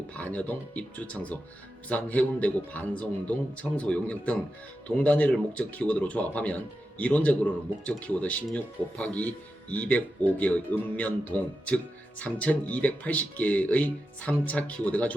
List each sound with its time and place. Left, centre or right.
0.1 s a man's voice: centre